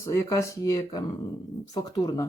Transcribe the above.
Якась є фактурна.